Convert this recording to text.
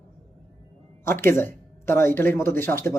আটকে যায়, তারা ইটালির মতো দেশে আসতে পারে।